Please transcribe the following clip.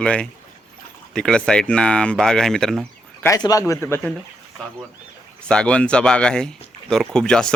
आहे. तिकडं साईडना बाग आहे मित्रांनो. कायच बाग बच्चन? सागवण. सागवानचा बाग आहे तर खूप जास्त.